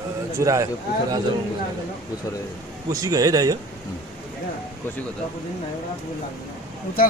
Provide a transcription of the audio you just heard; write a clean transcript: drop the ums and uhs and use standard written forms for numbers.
जुरायो। कोसीको है दाइ यो? कोसीको त। उता।